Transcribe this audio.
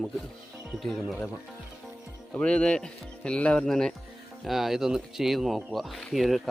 നമുക്ക് കിട്ടിയിരിക്കുന്നത്. അപ്പോഴിത് എല്ലാവരും തന്നെ ഇതൊന്ന് ചെയ്ത് നോക്കുക. ഈ ഒരു.